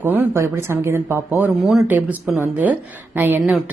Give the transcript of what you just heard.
இப்போ எப்படி சமைக்கிறதுன்னு பார்ப்போம். ஒரு 3 டேபிள் ஸ்பூன் வந்து நான் எண்ணெய் விட்டு.